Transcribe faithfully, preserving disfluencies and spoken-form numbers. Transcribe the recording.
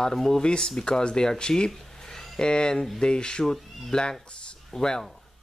Lot of movies because they are cheap and they shoot blanks well.